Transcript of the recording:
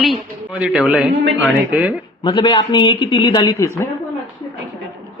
मध्ये ठेवलंय आणि ते मतलब ये आपने एक ही तीली डाली थी इसमें?